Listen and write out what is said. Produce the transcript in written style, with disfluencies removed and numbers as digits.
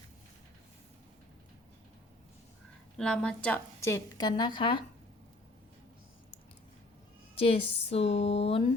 เรามาเจาะ7กันนะคะ 70